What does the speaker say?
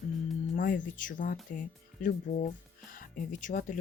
маю відчувати любов, відчувати.